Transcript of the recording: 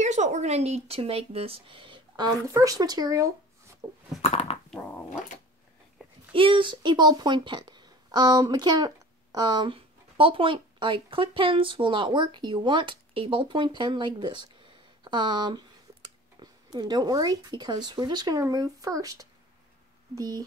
Here's what we're going to need to make this. The first material, wrong one, is a ballpoint pen. Ballpoint, like click pens will not work. You want a ballpoint pen like this. And don't worry, because we're just going to remove first the